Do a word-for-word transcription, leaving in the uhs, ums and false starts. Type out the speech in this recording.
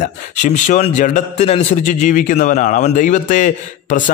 ശിംശോൻ ജഡത്തിനനുസരിച്ച് ജീവിക്കുന്നവനാണ്. അവൻ ദൈവത്തെ പ്രസാ